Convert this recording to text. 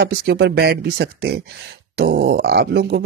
आप इसके ऊपर बैठ भी सकते हैं। तो आप लोगों को।